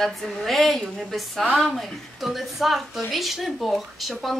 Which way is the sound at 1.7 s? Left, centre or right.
Centre.